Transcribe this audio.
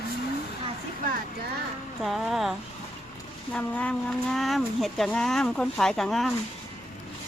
50 บาทจ้า จ้า งามงามงามงามเห็ดก็งาม คนขายก็งาม